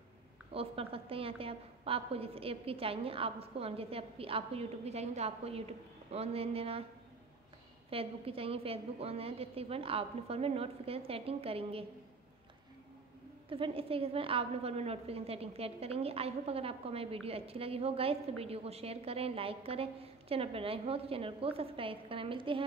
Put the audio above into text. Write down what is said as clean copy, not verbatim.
Of कर सकते हैं। यहाँ से आपको जिस ऐप की चाहिए आप उसको ऑन, जैसे आपको यूट्यूब की चाहिए तो आपको यूट्यूब ऑन रहने देना है, फेसबुक की चाहिए फेसबुक ऑन रहना। तो इस तरीके फ्रेंड आप अपने फ़ोन में नोटिफिकेशन सेटिंग करेंगे। तो फ्रेंड इस तरीके से आप अपने फ़ोन में notification setting set करेंगे। I hope अगर आपको हमारी वीडियो अच्छी लगी हो गाइस तो वीडियो को शेयर करें, लाइक करें, चैनल पर नए हो तो चैनल को सब्सक्राइब करें। मिलते हैं।